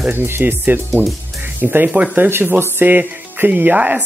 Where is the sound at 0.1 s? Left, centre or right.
Right.